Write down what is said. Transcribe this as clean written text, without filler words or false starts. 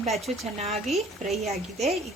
Batch ಚೆನ್ನಾಗಿ fry ಆಗಿದೆ.